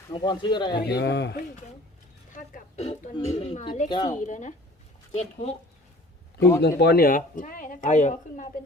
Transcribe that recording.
น้องพรซื้ออะไรอ่ะ เฮ้ยเดี๋ยวถ้ากลับตัวนี้ขึ้นมาเลข4เลยนะ 76 เฮ้ยน้องปอนเนี่ยเหรอ ใช่ถ้ากลับหัวขึ้นมาเป็น